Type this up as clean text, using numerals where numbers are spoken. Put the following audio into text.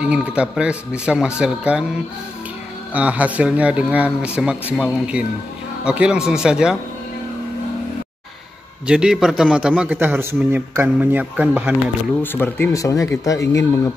Ingin kita press bisa menghasilkan hasilnya dengan semaksimal mungkin. Oke, langsung saja. Jadi pertama-tama kita harus menyiapkan bahannya dulu. Seperti misalnya kita ingin